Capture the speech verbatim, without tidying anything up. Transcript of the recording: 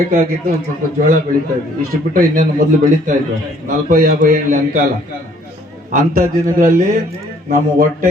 ಬೇಕಾಗಿದ್ದು ಒಂದ್ ಸ್ವಲ್ಪ ಜೋಳ ಬೆಳೀತಾ ಇದ್ವಿ. ಇಷ್ಟು ಬಿಟ್ಟರೆ ಇನ್ನೇನು ಮೊದಲು ಬೆಳೀತಾ ಇದ್ವು. ನಲ್ವೈ ಯಾಭೈ ಏಳ್ಲಿ ಅನ್ಕಾಲ. ಅಂತ ದಿನಗಳಲ್ಲಿ ನಮ್ಮ ಹೊಟ್ಟೆ.